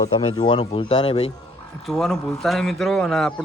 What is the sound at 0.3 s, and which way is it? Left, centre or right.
Speech, centre.